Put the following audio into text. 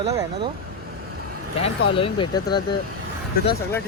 अलग आहे ना तो. फॅन फॉलोईंग भेटत राहतं. त्याचा सगळा.